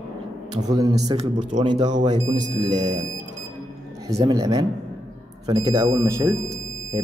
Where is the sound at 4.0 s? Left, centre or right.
Centre.